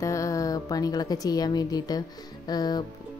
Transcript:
പണികളൊക്കെ ചെയ്യാൻ വേണ്ടിയിട്ട്.